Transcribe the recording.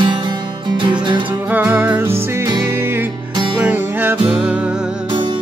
Isn't too hard to see we're in heaven.